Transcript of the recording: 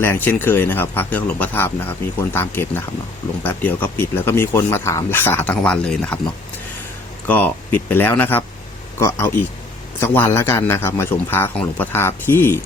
แรงเช่นเคยนะครับพระเครื่องหลวงพ่อทาบนะครับ มีคนตามเก็บนะครับเนาะลงแป๊บเดียวก็ปิดแล้วก็มีคนมาถามราคาทั้งวันเลยนะครับเนาะ ก็ปิดไปแล้วนะครับ ก็เอาอีกสักวันแล้วกันนะครับ มาชมพระของหลวงพ่อทาบที่